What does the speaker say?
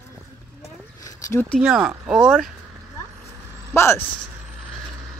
जूतियाँ और बस।